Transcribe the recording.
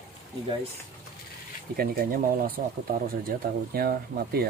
Ini guys, ikan-ikannya mau langsung aku taruh saja, takutnya mati ya.